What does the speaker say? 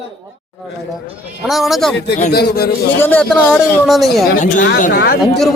அண்ணா வணக்கம். இன்னைக்கு வந்து எத்தனை ஆடுகள் கொண்டாந்தீங்க? 5.